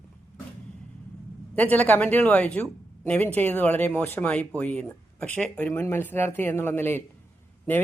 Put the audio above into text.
ഞാൻ ചില കമൻറ്റുകൾ വായിച്ചു, നെവിൻ ചെയ്തത് വളരെ മോശമായി പോയി എന്ന്. പക്ഷേ ഒരു മുൻ മത്സരാർത്ഥി എന്നുള്ള നിലയിൽ നെവിൻ